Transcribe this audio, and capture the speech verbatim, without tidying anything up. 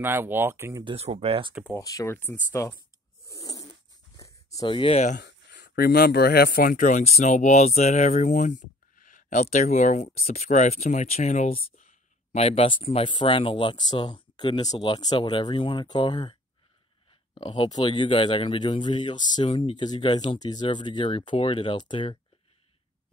Not walking in this with basketball shorts and stuff. So yeah, remember, have fun throwing snowballs at everyone out there who are subscribed to my channels. My best, my friend Alexa, goodness Alexa, whatever you wanna call her. Hopefully you guys are gonna be doing videos soon because you guys don't deserve to get reported out there.